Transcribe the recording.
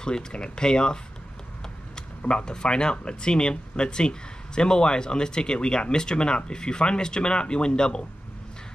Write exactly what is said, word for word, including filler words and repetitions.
Hopefully it's gonna pay off. We're about to find out. Let's see, man. Let's see. Symbol-wise, on this ticket, we got Mister Monop. If you find Mister Monop, you win double.